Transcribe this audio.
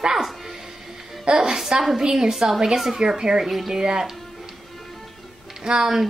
Fast. Ugh, stop repeating yourself. I guess if you're a parrot, you would do that.